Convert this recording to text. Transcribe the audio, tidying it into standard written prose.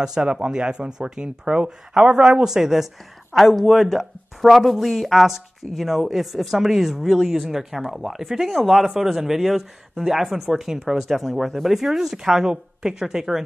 Setup on the iPhone 14 Pro. However, I will say this. I would probably ask, you know, if somebody is really using their camera a lot. If you're taking a lot of photos and videos, then the iPhone 14 Pro is definitely worth it. But if you're just a casual picture taker and